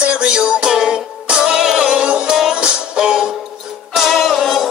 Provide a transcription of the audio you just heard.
Stereo.